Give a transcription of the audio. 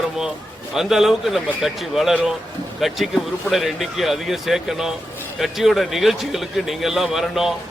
அந்த அளவுக்கு நம்ம கட்சி வளரும். கட்சிக்கு உறுப்பினர் எண்ணிக்கை அதிகம் சேர்க்கணும். கட்சியோட நிகழ்ச்சிகளுக்கு நீங்க எல்லாம் வரணும்.